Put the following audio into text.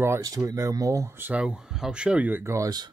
Rights to it no more, so I'll show you it, guys.